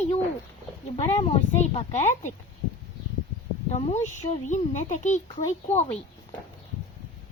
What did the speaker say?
І беремо ось цей пакетик, тому що він не такий клейковий.